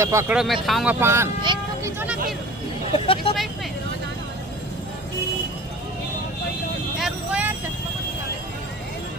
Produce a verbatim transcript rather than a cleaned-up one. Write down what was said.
पकड़ो, मैं खाऊंगा पान। एक तो खींचो ना फिर इसमें इसमें। यार रुको यार, चश्मा।